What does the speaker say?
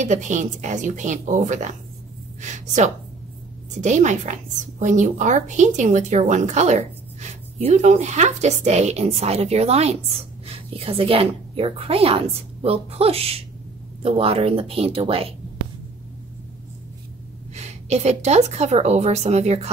The paint as you paint over them. So today, my friends, when you are painting with your one color, you don't have to stay inside of your lines because, again, your crayons will push the water and the paint away. If it does cover over some of your